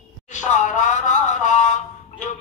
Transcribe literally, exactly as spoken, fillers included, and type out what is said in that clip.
सारा रा रा।